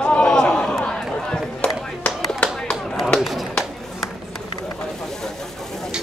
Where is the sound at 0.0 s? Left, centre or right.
Centre.